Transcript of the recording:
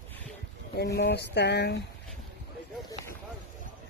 El Mustang.